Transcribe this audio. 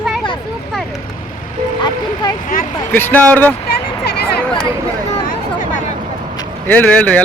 Super. Arjun fight super. Krishna ಅವ್ರದ್ದು ಹೇಳ್ರಿ ಹೇಳ್ರಿ.